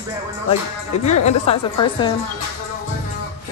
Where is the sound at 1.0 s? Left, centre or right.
Centre.